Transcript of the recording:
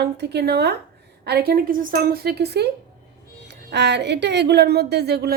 থেকে নেওয়া। আর এখানে কিছু চামচ রেখেছি। আর এটা এগুলোর মধ্যে যেগুলো